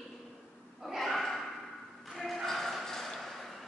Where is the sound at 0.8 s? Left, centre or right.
Centre.